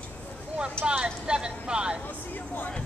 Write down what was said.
4575.